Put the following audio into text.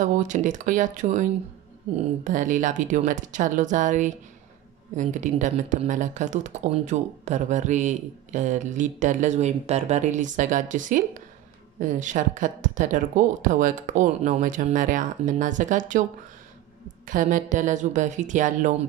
ሰዎች እንዴት ቆያችሁኝ? በሌላ ቪዲዮ መጥቻለሁ ዛሬ። እንግዲህ እንደምትመለከቱት ቆንጆ በርበሬ ሊደለዝ ወይም በርበሬ ሊዘጋጅ ሲል ሸርከት ተደርጎ ተወቅጦ ነው መጀመሪያ የምናዘጋጀው። ከመደለዙ በፊት ያለውን